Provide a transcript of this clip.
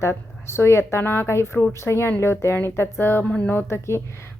So येताना काही फ्रूट्सही आणले होते आणि त्याचं म्हणणं होतं की.